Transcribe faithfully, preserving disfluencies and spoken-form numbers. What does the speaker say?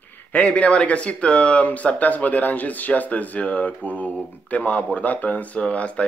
Hei, bine v-am regăsit! S-ar putea să vă deranjez și astăzi cu tema abordată, însă asta